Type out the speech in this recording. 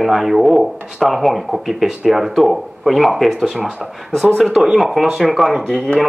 内容を下の方にコピペしてやると、これ今ペーストしました。そうすると、今この瞬間にゲゲゲの